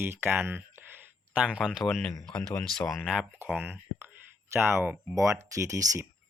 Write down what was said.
การ ตั้ง control 1 control 2นะครับของ เจ้า Bosch GT10